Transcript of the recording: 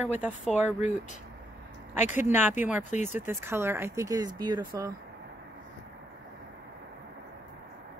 With a 4 root. I could not be more pleased with this color. I think it is beautiful.